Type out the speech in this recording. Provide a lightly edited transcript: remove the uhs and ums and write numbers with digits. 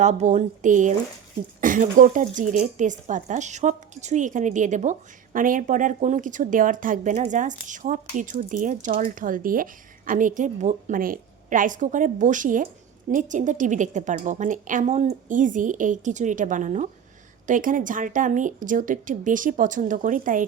লবণ, তেল, গোটা জিরে, তেজপাতা সব কিছুই এখানে দিয়ে দেবো। মানে এরপরে আর কোনো কিছু দেওয়ার থাকবে না, জাস্ট সব কিছু দিয়ে জল ঠল দিয়ে আমি একে মানে রাইস কুকারে বসিয়ে নিশ্চিন্তে টিভি দেখতে পারবো। মানে এমন ইজি এই খিচুড়িটা বানানো। তো এখানে ঝালটা আমি যেহেতু একটু বেশি পছন্দ করি, তাই।